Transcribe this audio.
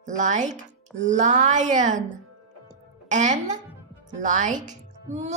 like lion. M like